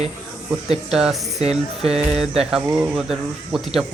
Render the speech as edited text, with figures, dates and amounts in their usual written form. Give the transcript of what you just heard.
প্রত্যেকটা সেলফে দেখাবো ওদের প্রতিটা।